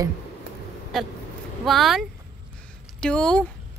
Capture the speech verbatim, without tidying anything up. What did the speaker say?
One, two.